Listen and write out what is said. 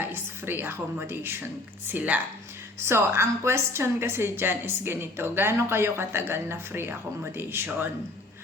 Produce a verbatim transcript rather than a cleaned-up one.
Is free accommodation sila. So, ang question kasi dyan is ganito, gaano kayo katagal na free accommodation?